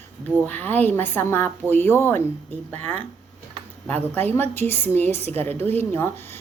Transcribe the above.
Buhay. Masama po yun, di ba? Bago kayo magchismis, siguraduhin nyo.